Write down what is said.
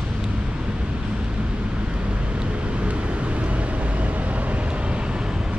(no speech)